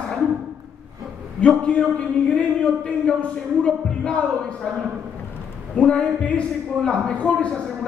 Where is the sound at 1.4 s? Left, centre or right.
Centre.